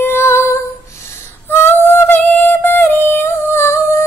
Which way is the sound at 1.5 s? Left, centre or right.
Left.